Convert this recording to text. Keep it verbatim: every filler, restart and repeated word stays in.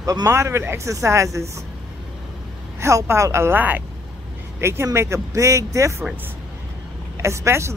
But moderate exercises help out a lot. They can make a big difference, especially.